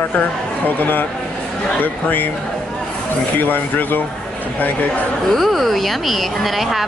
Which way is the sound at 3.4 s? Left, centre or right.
Left.